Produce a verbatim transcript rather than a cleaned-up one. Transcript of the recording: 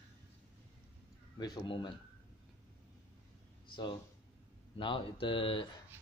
Wait for a moment. So now the.